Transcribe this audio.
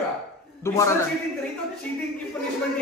दोबारा। चीटिंग करी तो चीटिंग की पनिशमेंट।